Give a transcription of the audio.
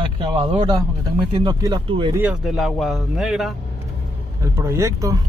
Excavadora, porque están metiendo aquí las tuberías del agua negra, el proyecto.